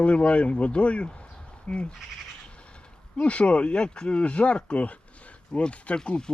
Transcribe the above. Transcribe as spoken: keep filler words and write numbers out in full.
Заливаємо водою. М. Ну що, як е, жарко, от в таку.